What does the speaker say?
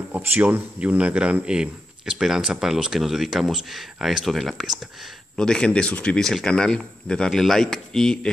opción y una gran esperanza para los que nos dedicamos a esto de la pesca. No dejen de suscribirse al canal, de darle like y